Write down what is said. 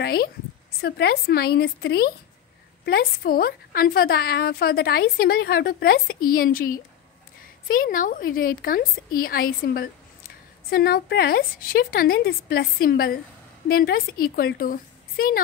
I. So press -3 plus 4, and for that I symbol you have to press ENG. See, now it comes EI symbol. So now press shift and then this plus symbol, then press equal to. See, now.